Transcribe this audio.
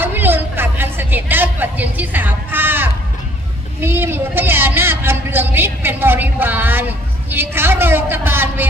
วิรุณปักอันสถิตด้านปัจจิมทิสาภาค มีหมู่พญานาคอันเรืองฤทธิ์เป็นบริวาร อีกท้าวโรกบาลเว